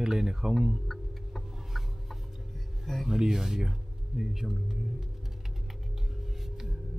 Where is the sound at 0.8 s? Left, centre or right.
Centre.